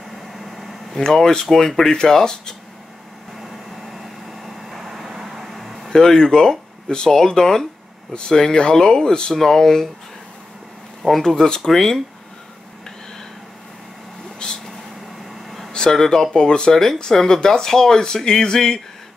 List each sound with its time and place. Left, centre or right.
0.3 s vehicle: centre
0.9 s speech: centre
4.4 s vehicle: centre
5.9 s speech: left
9.3 s speech: centre
11.1 s speech: centre
14.4 s vehicle: left
15.7 s speech: left